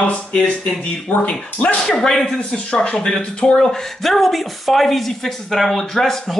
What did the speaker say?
Mouse is indeed working. Let's get right into this instructional video tutorial. There will be 5 easy fixes that I will address and